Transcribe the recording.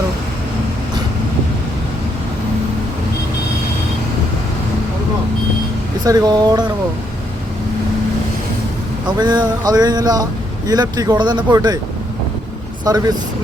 ഈ സൈഡിൽ കൂടെ അങ്ങനെ പോകും. നമുക്ക് അത് കഴിഞ്ഞാൽ ഈ ലെഫ്റ്റിൽ കൂടെ തന്നെ പോയിട്ടേ സർവീസ്.